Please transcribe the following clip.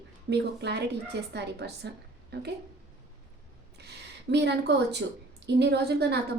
మీకు క్లారిటీ ఇచ్చేస్తారు ఈ పర్సన్. ఓకే, మీరు అనుకోవచ్చు ఇన్ని రోజులుగా నాతో